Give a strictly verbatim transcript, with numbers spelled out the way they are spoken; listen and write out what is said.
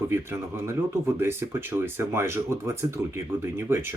Повітряного нальоту в Одесі почалися майже о двадцять другій годині вечора.